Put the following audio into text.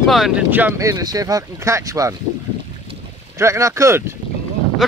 Mind to jump in and see if I can catch one. Do you reckon I could? Look.